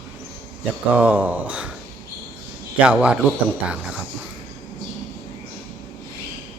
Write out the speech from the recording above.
แล้วก็ เจ้าวาดรูปต่างๆนะครับ